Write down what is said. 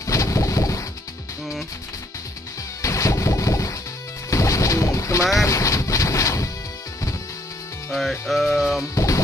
Come on. All right.